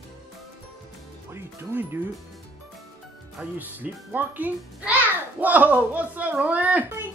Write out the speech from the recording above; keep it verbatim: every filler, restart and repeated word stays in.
What are you doing, dude? Are you sleepwalking? Whoa, what's up, Ryan?